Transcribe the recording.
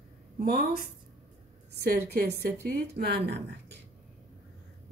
ماست، سرکه سفید و نمک.